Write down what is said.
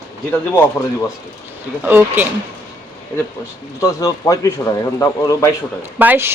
যেটা দিব অফারে দিব আজকে, ঠিক আছে? ওকে। এই যে জুতা ছিল 3500 টাকা, এখন দাম হলো 2200 টাকা। 2200।